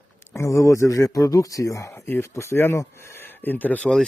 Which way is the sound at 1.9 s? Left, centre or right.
Left.